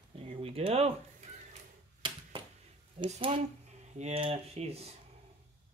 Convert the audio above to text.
There we go. This one, yeah, she's